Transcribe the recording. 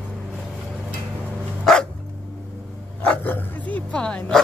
Is he fun?